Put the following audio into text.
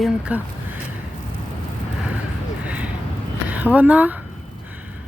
Вона.